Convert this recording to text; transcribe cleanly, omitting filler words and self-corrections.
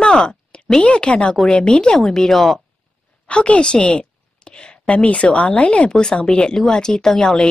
မင်းရဲ့ခန္ဓာကိုယ်ထဲမင်းပြန်ဝင်ပြီးတော့ဟုတ်ကဲ့ရှင်။မမီဆိုအားလိုက်လံပို့ဆောင်ပေးတဲ့လူဝါကြီး၃ယောက်လေ။